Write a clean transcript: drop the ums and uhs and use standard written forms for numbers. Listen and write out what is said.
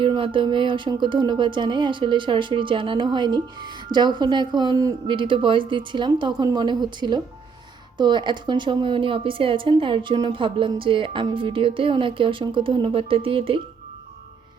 মাধ্যমে অসংখ্য ধন্যবাদ জানাই। আসলে সরাসরি জানানো হয়নি, যখন এখন ভিডিওতে ভয়েস দিচ্ছিলাম তখন মনে হচ্ছিল। তো এতক্ষণ সময় উনি অফিসে আছেন, তার জন্য ভাবলাম যে আমি ভিডিওতে ওনাকে অসংখ্য ধন্যবাদটা দিয়ে দিই।